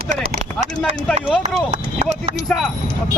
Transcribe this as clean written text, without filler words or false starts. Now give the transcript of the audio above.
ಅದರಿಂದ ಇಂಥ ಯೋಧರು ಇವತ್ತಿನ ದಿವಸ.